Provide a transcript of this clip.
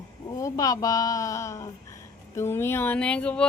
ও বাবা, তুমি অনেক।